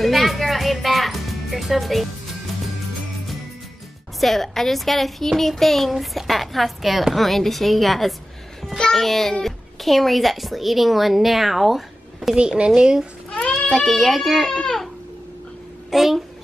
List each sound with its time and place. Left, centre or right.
0.0 s music: centre
4.2 s a child's voice: centre
12.5 s speech: right
13.3 s goat: left
13.7 s a child's voice: centre
15.9 s a child's voice: centre